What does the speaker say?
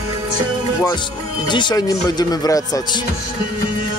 Właśnie. I dzisiaj nim będziemy wracać.